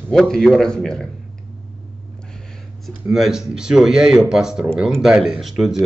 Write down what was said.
Вот ее размеры. Значит, все, я ее построил. Далее, что делать?